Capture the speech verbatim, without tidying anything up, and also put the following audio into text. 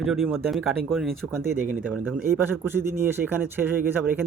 ভিডিওটির মধ্যে আমি কাটিং করে নিচ্ছি, ওখান থেকে দেখে নিতে পারেন। দেখুন এই পাশের কুচি দিয়ে নিয়ে এসে এখানে শেষ হয়ে গেছে, আবার এখান।